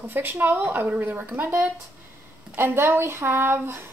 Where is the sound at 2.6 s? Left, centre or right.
Right.